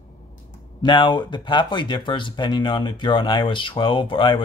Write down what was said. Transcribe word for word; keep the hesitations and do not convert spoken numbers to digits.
Now, the pathway differs depending on if you're on i O S twelve or i O S.